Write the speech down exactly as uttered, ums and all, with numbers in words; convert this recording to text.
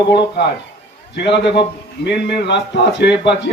বড় কাজ, যেখানে দেখো মেন মেন রাস্তা আছে বা যে।